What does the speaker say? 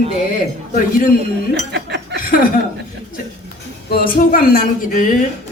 또 이런 그 소감 나누기를.